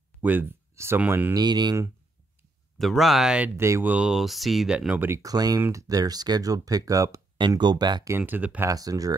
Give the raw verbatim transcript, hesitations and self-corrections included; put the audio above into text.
With someone needing the ride, they will see that nobody claimed their scheduled pickup and go back into the passenger.